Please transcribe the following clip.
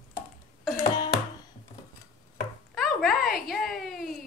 Ta-da. All right, yay!